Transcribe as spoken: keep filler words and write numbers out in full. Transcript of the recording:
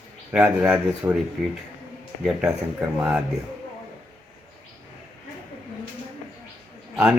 Rajrajeshwari Peeth, Jatashankar Mahadev. આને.